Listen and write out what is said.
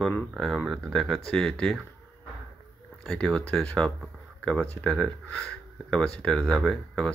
আমরা দেখাচ্ছি এটি হচ্ছে সব ক্যাপাসিটারে যাবে।